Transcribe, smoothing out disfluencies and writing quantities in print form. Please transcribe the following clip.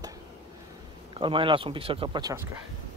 Că îl mai las un pic să căpăcească.